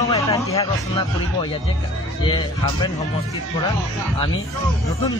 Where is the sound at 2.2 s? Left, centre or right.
Centre.